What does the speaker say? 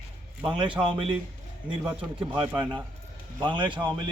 বাংলাদেশ আওয়ামী লীগ নির্বাচনকে ভয় পায় না। বাংলাদেশ আওয়ামী লীগ।